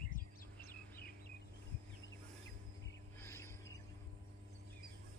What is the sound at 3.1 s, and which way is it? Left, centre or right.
Music, centre.